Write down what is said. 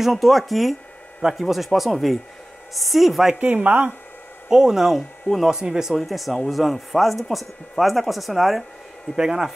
Disjuntor aqui para que vocês possam ver se vai queimar ou não o nosso inversor de tensão, usando fase da concessionária e pegando a